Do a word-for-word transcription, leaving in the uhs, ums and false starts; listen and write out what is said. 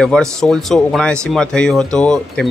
વર્ષ સોળસો ઓગણએંસીમાં થયો હતો.